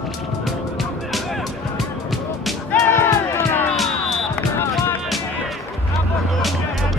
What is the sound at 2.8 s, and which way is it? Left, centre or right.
Music, left.